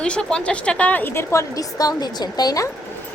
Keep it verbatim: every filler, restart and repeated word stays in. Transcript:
দুইশো পঞ্চাশ টাকা ঈদের পর ডিসকাউন্ট দিচ্ছেন, তাই না?